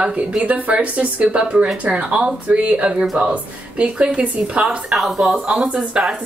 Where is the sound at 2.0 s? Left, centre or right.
Right.